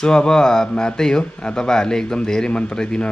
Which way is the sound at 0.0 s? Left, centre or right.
Centre.